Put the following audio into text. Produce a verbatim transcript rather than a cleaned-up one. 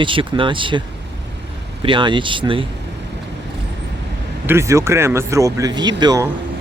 Чик наче пряничний. Друзі, окремо зроблю відео.